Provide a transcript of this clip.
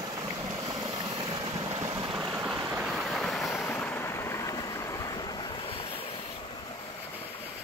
(no speech)